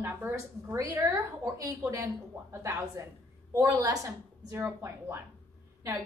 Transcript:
Numbers greater or equal than 1,000 or less than 0.1. Now,